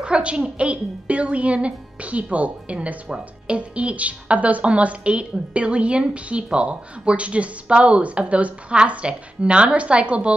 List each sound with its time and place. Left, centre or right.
0.0 s a woman's voice: centre